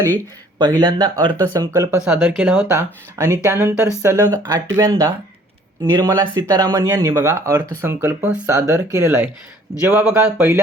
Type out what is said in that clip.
पहिल्यांदा अर्थसंकल्प सादर केला होता आणि त्यानंतर सलग आठव्यांदा निर्मला सीतारामन यांनी बघा अर्थसंकल्प सादर केलेला आहे. जेव्हा बघा पहिल्या